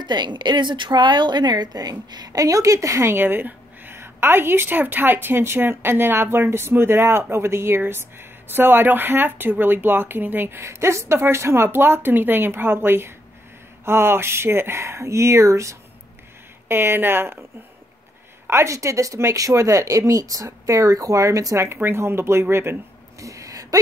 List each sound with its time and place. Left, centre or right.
0.0 s speech: right
16.6 s speech: right
18.5 s speech: right